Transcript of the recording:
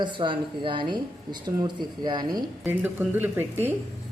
స్వామికి కానీ విష్ణుమూర్తికి కానీ రెండు కుందులు పెట్టి.